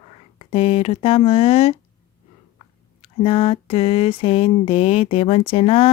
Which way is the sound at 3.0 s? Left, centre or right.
Centre.